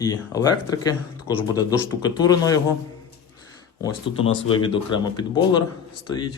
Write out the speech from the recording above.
І електрики. Також буде доштукатурено його. Ось тут у нас вивід окремо під бойлер стоїть.